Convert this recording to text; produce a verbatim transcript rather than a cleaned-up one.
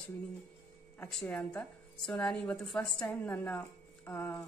ಅಶ್ವಿನಿ ಅಕ್ಷಯ ಅಂತ. ಸೊ ನಾನು ಇವತ್ತು ಫಸ್ಟ್ ಟೈಮ್ ನನ್ನ ಆ,